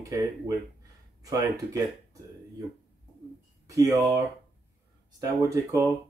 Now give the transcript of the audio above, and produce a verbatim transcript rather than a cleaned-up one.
With trying to get your P R, is that what they call?